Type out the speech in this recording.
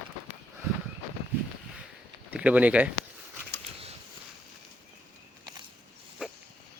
तिकडे पण एक आहे.